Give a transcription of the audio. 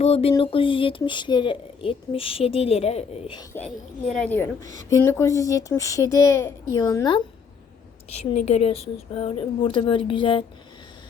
Bu 1970 lira, 77 lira, yani lira diyorum. 1977 yılından. Şimdi görüyorsunuz böyle, burada böyle güzel.